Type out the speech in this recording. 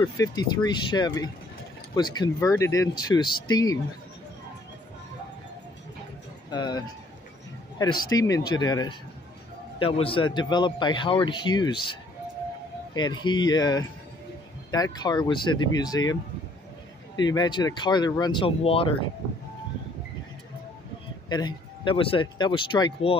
53 Chevy was converted into a steam, had a steam engine in it that was developed by Howard Hughes, and that car was in the museum. Can you imagine a car that runs on water? And that was strike one.